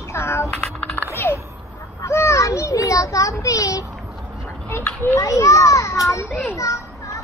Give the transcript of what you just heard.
Kambing. Ha, inilah kambing. Ayah, kambing.